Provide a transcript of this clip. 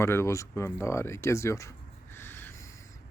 Morali bozuk bunun da var ya, geziyor.